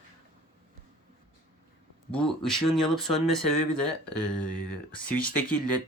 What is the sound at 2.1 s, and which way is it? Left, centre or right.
Speech, centre.